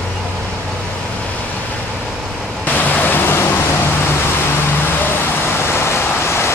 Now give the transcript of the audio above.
(no speech)